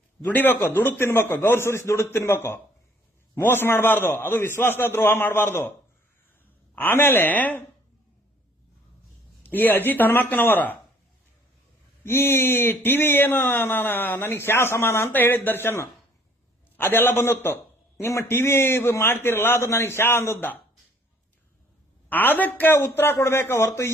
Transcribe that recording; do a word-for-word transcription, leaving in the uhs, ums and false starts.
ದುಡಿಬೇಕು, ದುಡ್ಡು ತಿನ್ಬೇಕು, ಗೌರ್ ಸುರಿಸಿ ದುಡ್ಡು ತಿನ್ಬೇಕು, ಮೋಸ ಮಾಡಬಾರ್ದು, ಅದು ವಿಶ್ವಾಸದ ದ್ರೋಹ ಮಾಡಬಾರ್ದು. ಆಮೇಲೆ ಈ ಅಜಿತ್ ಹನುಮಕ್ಕನವರ ಈ ಟಿವಿ ಏನು ನನಗೆ ಶಾ ಸಮಾನ ಅಂತ ಹೇಳಿದ ದರ್ಶನ್, ಅದೆಲ್ಲ ಬಂದಿತ್ತು. ನಿಮ್ಮ ಟಿವಿ ಮಾಡ್ತಿರಲ್ಲ, ಅದು ನನಗೆ ಶಾ ಅಂದದ್ದ. ಅದಕ್ಕೆ ಉತ್ತರ ಕೊಡ್ಬೇಕ ಹೊರತು.